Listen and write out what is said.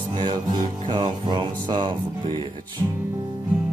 Smell could come from a son of a bitch.